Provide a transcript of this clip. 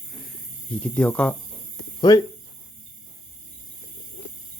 อีกนิดเดียวก็ เฮ้ย